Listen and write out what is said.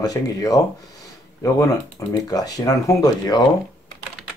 생기죠. 요거는 뭡니까? 신안 홍도지요.